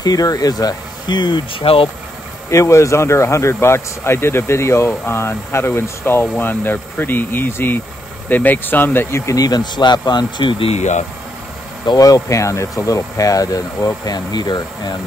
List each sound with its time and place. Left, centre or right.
0.0 s speech: left
2.5 s speech: left
9.1 s speech: left
9.4 s speech: left
11.8 s speech: left